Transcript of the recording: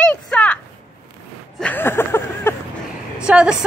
Pizza! So the